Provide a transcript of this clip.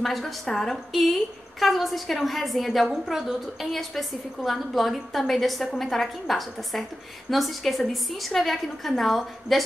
Mais gostaram e caso vocês queiram resenha de algum produto em específico lá no blog, também deixe seu comentário aqui embaixo, tá certo? Não se esqueça de se inscrever aqui no canal, deixe